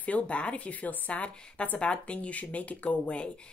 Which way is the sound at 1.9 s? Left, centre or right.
Left.